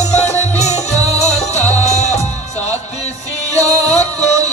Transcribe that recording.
भी जाता, साथ सिया को।